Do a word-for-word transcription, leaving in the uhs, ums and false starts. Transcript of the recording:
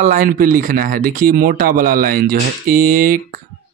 Line पे लिखना है। देखिए मोटा वाला लाइन जो है एक।